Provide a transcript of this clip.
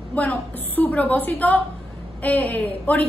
Bueno, su propósito original.